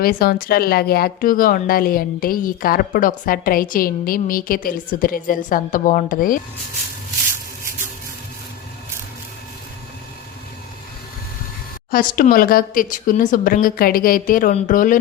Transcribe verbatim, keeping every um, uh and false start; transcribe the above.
ఇరవై సంవత్సరాల లాగా యాక్టివ్గా ఉండాలి అంటే ఈ కారపొడి ఒకసారి ట్రై చేయండి, మీకే తెలుస్తుంది రిజల్ట్స్, అంత బాగుంటుంది. ఫస్ట్ మునగాకు తెచ్చుకుని శుభ్రంగా కడిగి అయితే రెండు రోజులు.